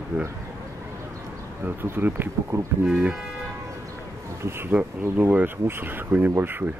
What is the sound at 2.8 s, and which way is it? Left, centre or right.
Speech, centre.